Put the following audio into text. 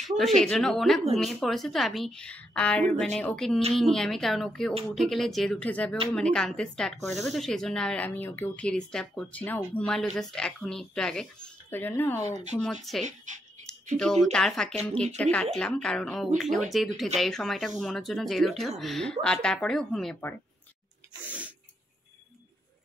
তো সেই জন্য ও না ঘুমিয়ে পড়েছে। তো আমি আর মানে ওকে নিয়ে নি আমি, কারণ ওকে ও উঠে গেলে জেদ উঠে যাবে, ও মানে কানতে স্টার্ট করে দেবে। তো সেই জন্য আর আমি ওকে উঠিয়ে ডিস্টার্ব করছি না। ও ঘুমালো জাস্ট এখনই একটু আগে, ওই জন্য ও ঘুমোচ্ছে। তো তার ফাঁকে আমি কেকটা কাটলাম, কারণ ও উঠলে ও জেদ উঠে যায়, এই সময়টা ঘুমানোর জন্য জেদ ওঠে, আর তারপরে ও ঘুমিয়ে পড়ে।